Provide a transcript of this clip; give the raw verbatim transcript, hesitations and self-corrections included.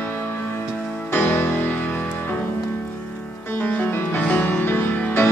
(no speech)